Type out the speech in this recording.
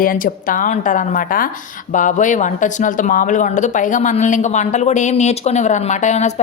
అని చెప్తా ఉంటారనమాట. బాబోయ్, వంట వచ్చిన వాళ్ళతో మామూలుగా ఉండదు. పైగా మనల్ని ఇంకా వంటలు కూడా ఏం నేర్చుకునేవారు అనమాట. ఏమైనా.